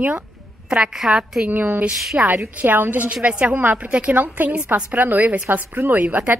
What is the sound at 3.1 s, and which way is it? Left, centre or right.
A woman's voice, right.